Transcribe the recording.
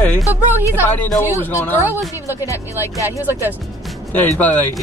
But bro, he's like, If I didn't know what was going on. The girl wasn't even looking at me like that. He was like this. Yeah, he's probably like,